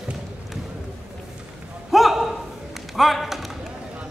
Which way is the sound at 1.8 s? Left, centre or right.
Centre.